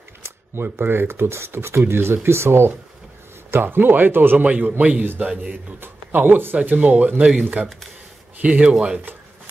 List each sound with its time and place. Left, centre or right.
0.2 s speech: right
4.5 s speech: right
5.8 s speech: right; by 9.0 s centre